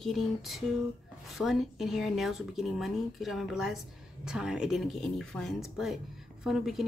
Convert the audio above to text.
Getting two Fun and Hair and Nails will be getting money because y'all remember last time it didn't get any funds, but Fun will be getting.